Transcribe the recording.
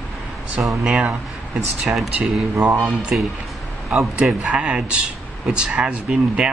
So now it's time to run the update patch which has been.